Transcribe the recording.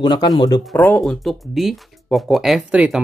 Menggunakan mode Pro untuk di Poco F3.